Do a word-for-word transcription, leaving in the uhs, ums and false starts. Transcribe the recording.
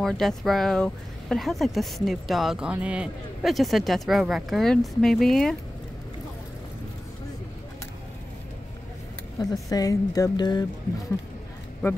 More Death Row, but it has like the Snoop Dogg on it. But just a Death Row Records, maybe. What does it say? Dub dub.